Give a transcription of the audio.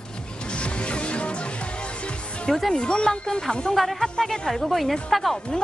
요즘 이분만큼 방송가를 핫하게 달구고 있는 스타가 없는